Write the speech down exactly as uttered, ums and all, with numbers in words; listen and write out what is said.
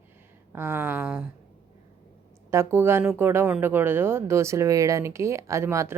తక్కువగాను కూడా ఉండకూడదు దోశలు వేయడానికి, అది మాత్రం.